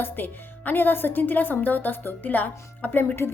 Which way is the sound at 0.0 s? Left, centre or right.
Left.